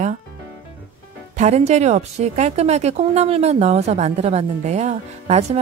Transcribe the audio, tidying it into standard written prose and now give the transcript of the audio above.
다른 재료 없이 깔끔하게 콩나물만 넣어서 만들어 봤는데요. 마지막.